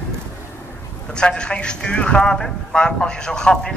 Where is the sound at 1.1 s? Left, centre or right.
Centre.